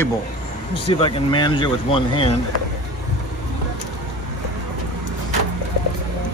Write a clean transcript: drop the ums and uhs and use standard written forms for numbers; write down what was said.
Let's see if I can manage it with one hand.